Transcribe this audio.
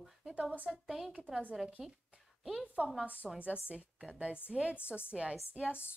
Então, você tem que trazer aqui informações acerca das redes sociais e a